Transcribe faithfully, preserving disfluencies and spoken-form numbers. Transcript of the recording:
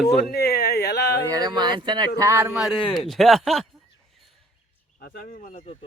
याला येड्या माणसांना ठार मारेल. असा मी म्हणत होतो.